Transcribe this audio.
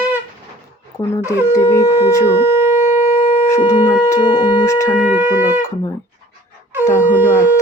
কোনো দেবদেবীর পুজো শুধুমাত্র অনুষ্ঠানের উপলক্ষ নয়, তা হলো।